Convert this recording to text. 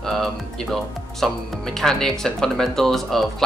You know, some mechanics and fundamentals of